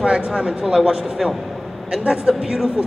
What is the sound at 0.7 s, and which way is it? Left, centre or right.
Speech, centre.